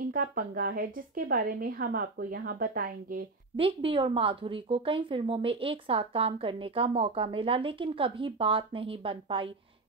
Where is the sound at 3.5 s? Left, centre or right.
Right.